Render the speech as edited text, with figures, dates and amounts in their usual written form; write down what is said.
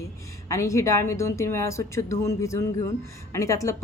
आणि ही डाळ मी 2-3 वेळा स्वच्छ धुवून भिजवून घेऊन आणि त्यातलं.